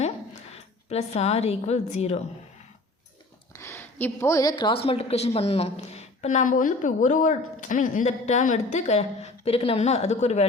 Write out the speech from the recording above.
Plus r equal 0. இப்போது இதை cross multiplication பண்ணணும். இப்போ நம்ம வந்து இப்போ ஒரு ஒரு, ஐ மீன், இந்த டேர்ம் எடுத்து பெருக்கணும்னா அதுக்கு ஒரு வேல்யூ.